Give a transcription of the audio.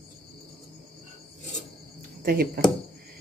आता हे पहा.